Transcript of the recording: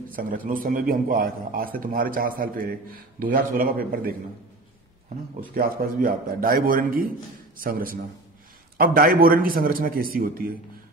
संरचना उस समय भी हमको आया था, आज से तुम्हारे 4 साल पहले 2016 का पेपर देखना है ना, उसके आसपास भी आता है डाइबोरेन की संरचना। अब डाइबोरेन की संरचना कैसी होती है?